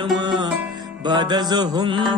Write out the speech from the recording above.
بعد از.